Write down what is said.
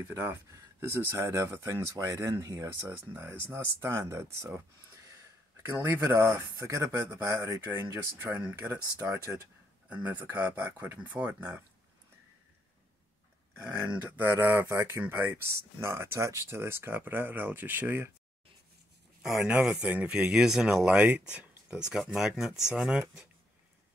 It off. This is how other things wired in here, so it's not standard, so I can leave it off, forget about the battery drain, just try and get it started and move the car backward and forward now. And there are vacuum pipes not attached to this carburetor, I'll just show you. Oh, another thing, if you're using a light that's got magnets on it,